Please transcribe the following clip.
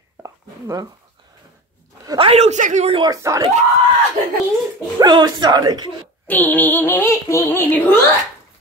No. I know exactly where you are, Sonic! No, Sonic!